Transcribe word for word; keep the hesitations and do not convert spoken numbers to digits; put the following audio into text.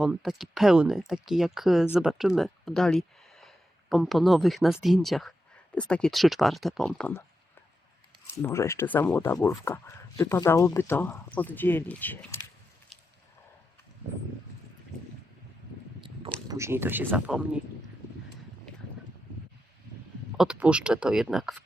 Taki pełny, taki jak zobaczymy w dali pomponowych na zdjęciach. To jest takie trzy czwarte pompon. Może jeszcze za młoda bulwka. Wypadałoby to oddzielić. Bo później to się zapomni. Odpuszczę to jednak w